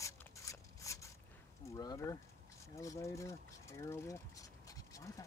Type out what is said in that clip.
Rudder, elevator, terrible. Why is that?